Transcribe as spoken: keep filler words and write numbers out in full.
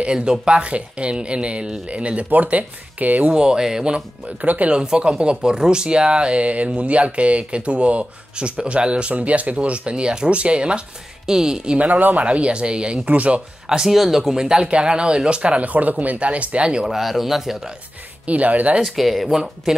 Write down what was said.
El dopaje en, en, el, en el deporte, que hubo, eh, bueno, creo que lo enfoca un poco por Rusia, eh, el mundial que, que tuvo, o sea, las olimpiadas que tuvo suspendidas Rusia y demás, y, y me han hablado maravillas de ella. Incluso ha sido el documental que ha ganado el Oscar a mejor documental este año, valga la redundancia otra vez. Y la verdad es que, bueno, tiene